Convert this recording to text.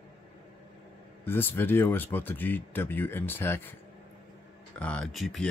This video is about the GW Instek GPS.